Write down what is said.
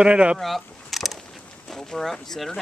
Open it up. Open her up and set her down.